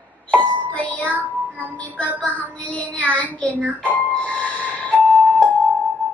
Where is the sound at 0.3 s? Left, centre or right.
Left.